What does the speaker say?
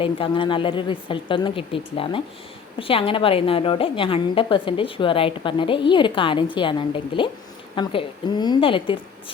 എനിക്കങ്ങനെ നല്ലൊരു റിസൾട്ടൊന്നും കിട്ടിയിട്ടില്ല എന്ന്. പക്ഷേ അങ്ങനെ പറയുന്നവരോട് ഞാൻ 100% ഷുവറായിട്ട് പറഞ്ഞത്, ഈ ഒരു കാര്യം ചെയ്യാന്നുണ്ടെങ്കിൽ നമുക്ക് എന്തായാലും.